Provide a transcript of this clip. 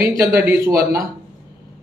Chandra D Suvarna.